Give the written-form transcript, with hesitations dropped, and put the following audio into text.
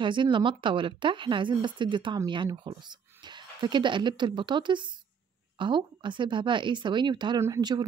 عايزين لا مطة ولا بتاع، إحنا عايزين بس تدي طعم يعني وخلاص. فكده قلبت البطاطس اهو، اسيبها بقى إيه ثواني، وتعالوا نروح نشوف.